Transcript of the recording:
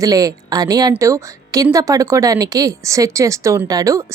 అని అంటూ కింద పడుకోవడానికి సెట్ చేస్తూ ఉంటాడు.